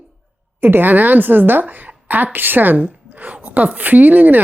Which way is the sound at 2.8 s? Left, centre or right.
Right.